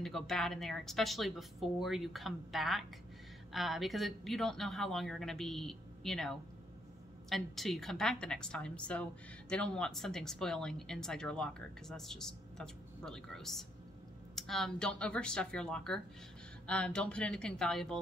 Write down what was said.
To go bad in there, especially before you come back, because you don't know how long you're going to be, you know, until you come back the next time. So they don't want something spoiling inside your locker, because that's really gross. Don't overstuff your locker. Don't put anything valuable.